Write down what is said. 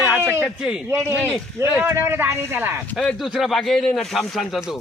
आता कच्चे. येडे, नाही, नाही. एवढं एवढं दाणे त्याला. ए, दुसरा भाग येईल ना ठाम सांगता तो.